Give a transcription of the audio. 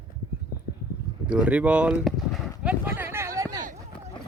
இது ஒரு ரீபால்.